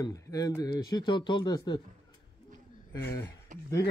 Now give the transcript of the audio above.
And she told us that they.